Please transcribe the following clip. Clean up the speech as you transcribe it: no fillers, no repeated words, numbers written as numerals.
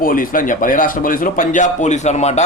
పోలీసులు అని చెప్పాలి. ఏ రాష్ట్ర పోలీసులు? పంజాబ్ పోలీసులు అనమాట.